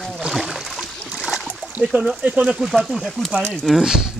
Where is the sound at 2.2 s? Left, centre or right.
Right.